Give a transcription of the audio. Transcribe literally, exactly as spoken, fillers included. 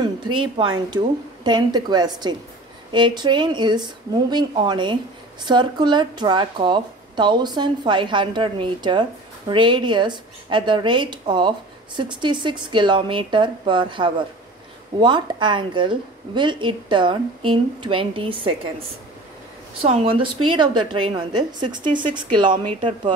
Three point two tenth question. A train is moving on a circular track of thousand five hundred meter radius at the rate of sixty-six kilometer per hour. What angle will it turn in twenty seconds? So அவங்க வந்து speed of the train வந்து sixty six kilometre per.